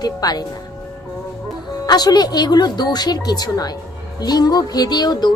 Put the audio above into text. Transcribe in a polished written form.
পারে না। আসলে এগুলো দোষের কিছু নয়, লিঙ্গ ভেদেও।